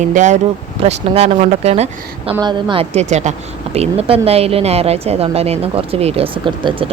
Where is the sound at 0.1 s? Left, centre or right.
Right.